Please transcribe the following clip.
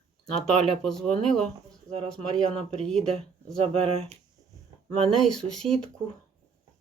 Наталя позвонила. Зараз Мар'яна приїде, забере мене і сусідку.